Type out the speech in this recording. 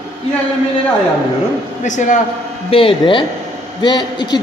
İlerlemeleri ayarlıyorum. Mesela B'de ve 2.